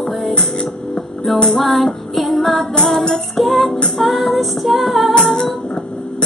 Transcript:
Away. No wine in my bed, let's get out of this town.